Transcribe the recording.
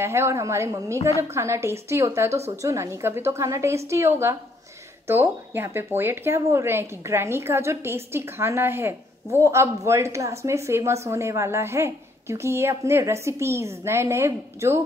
है और हमारे मम्मी का जब खाना टेस्टी होता है तो सोचो नानी का भी तो खाना टेस्टी होगा। तो यहाँ पे पोएट क्या बोल रहे हैं कि ग्रैनी का जो टेस्टी खाना है वो अब वर्ल्ड क्लास में फेमस होने वाला है, क्योंकि ये अपने रेसिपीज, नए नए जो